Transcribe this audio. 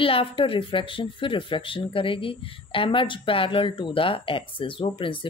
After refraction, फिर refraction करेगी, emerge parallel to the axis, वो प्रिंसिपल।